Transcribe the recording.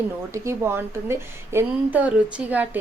నోటికి బాగుంటుంది, ఎంతో రుచిగా.